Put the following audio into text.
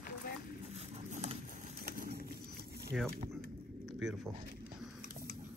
Yep, it's beautiful.